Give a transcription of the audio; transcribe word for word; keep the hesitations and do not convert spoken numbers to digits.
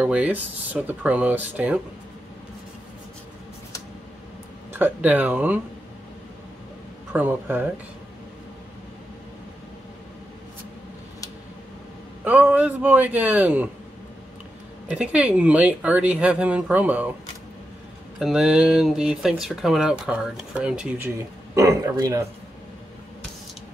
Wastes with the promo stamp. Cut down promo pack. Oh, this boy again! I think I might already have him in promo. And then the thanks for coming out card for M T G Arena.